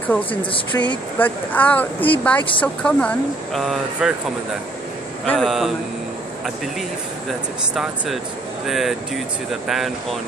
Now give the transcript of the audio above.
In the street, but are e-bikes so common? Very common there. Very common. I believe that it started there due to the ban on